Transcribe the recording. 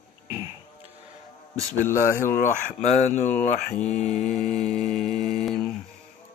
Bismillahirrahmanirrahim.